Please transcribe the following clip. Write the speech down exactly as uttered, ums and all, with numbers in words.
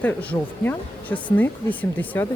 Жовтня, часник вісімдесят.